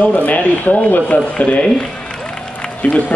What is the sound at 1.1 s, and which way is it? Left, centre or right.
Speech, left.